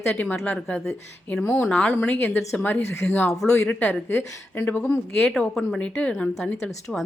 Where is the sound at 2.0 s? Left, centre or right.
Left.